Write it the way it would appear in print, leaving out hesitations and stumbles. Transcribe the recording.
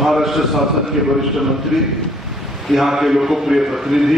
महाराष्ट्र शासन के वरिष्ठ मंत्री, यहाँ के लोकप्रिय प्रतिनिधि।